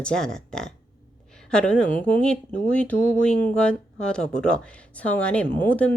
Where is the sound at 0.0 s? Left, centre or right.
Centre.